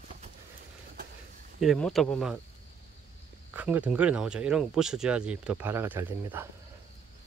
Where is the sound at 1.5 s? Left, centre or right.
Centre.